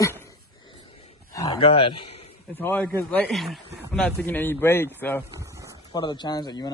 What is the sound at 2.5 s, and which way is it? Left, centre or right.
A man's voice, centre.